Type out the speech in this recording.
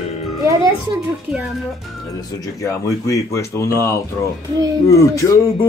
E adesso giochiamo. Adesso giochiamo, e qui questo è un altro. Ciao.